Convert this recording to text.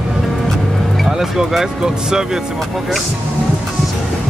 Alright, let's go, guys. Got serviettes in my pocket.